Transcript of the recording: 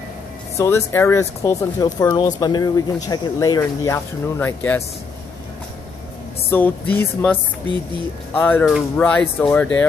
So this area is closed until further notice, but maybe we can check it later in the afternoon, I guess. So these must be the other rides over there.